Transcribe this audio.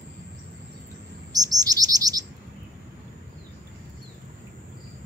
(no speech)